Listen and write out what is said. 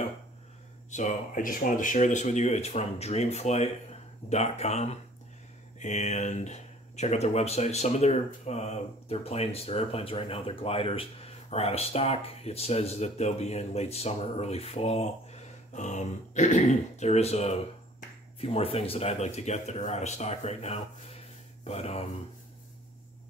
So I just wanted to share this with you. It's from dreamflight.com, and check out their website. Some of their planes, their airplanes right now, their gliders are out of stock. It says that they'll be in late summer, early fall. There is a few more things that I'd like to get that are out of stock right now, but.